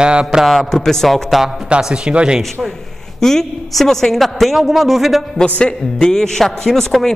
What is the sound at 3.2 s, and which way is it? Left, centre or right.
A man's voice, centre.